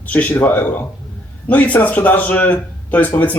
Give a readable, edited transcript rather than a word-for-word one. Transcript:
32 euro. No i cena sprzedaży to jest powiedzmy